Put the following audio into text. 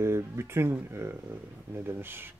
Bütün ne denir?